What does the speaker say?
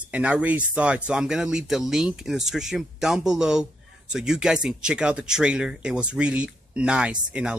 And I already saw it, so I'm gonna leave the link in the description down below so you guys can check out the trailer. It was really nice and I